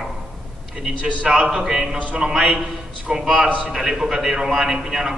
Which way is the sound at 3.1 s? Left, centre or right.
Centre.